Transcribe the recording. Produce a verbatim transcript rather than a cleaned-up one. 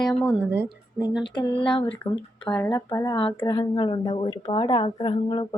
പറയാൻ പോകുന്നത് നിങ്ങൾക്കെല്ലാവർക്കും പല പല ആഗ്രഹങ്ങളുണ്ടാവും, ഒരുപാട് ആഗ്രഹങ്ങൾ.